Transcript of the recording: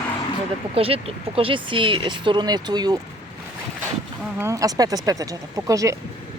Джада, покажи, покажи з цієї сторони твою. Ага. Aspetta, aspetta, Джада, покажи.